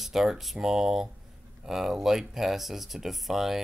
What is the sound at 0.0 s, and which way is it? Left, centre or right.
Speech, centre.